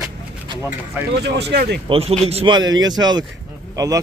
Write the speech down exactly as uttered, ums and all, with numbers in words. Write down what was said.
Allah'ım hayırlı. Hocam hoş geldin. Hoş bulduk İsmail, eline sağlık. Allah.